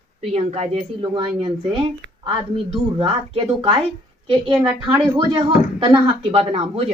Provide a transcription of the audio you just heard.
प्रियंका जैसी लुगाइयन से आदमी दूर रात, कह दो काय कि एंगा ठाड़े हो जाए हो, त नाहक के बदनाम हो जाए।